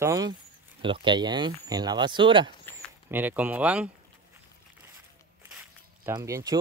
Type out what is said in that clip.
Son los que hay en la basura. Mire cómo van. Están bien chulos.